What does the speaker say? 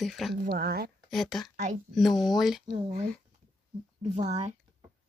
Цифра. 2. Это 1. 0. 0. 2.